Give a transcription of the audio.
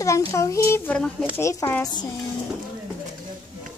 Dan gou hier, word nog met sê vas.